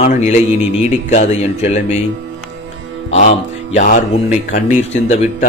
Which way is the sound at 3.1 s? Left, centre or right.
Left.